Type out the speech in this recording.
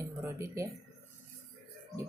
Embroidered ya. Di